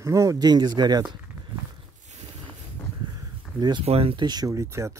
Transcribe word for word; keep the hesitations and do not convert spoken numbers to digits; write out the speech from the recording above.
Ну, деньги сгорят. Две с половиной тысячи улетят.